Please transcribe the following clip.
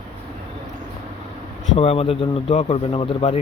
সবাই আমাদের জন্য দোয়া করবেন। আমাদের বাড়ির।